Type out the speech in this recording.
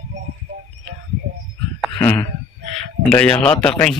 Nrog yawg hlob taug qeej.